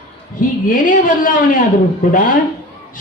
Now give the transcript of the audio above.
ಹೀಗೇನೇ ಬದಲಾವಣೆ ಆದರೂ ಕೂಡ.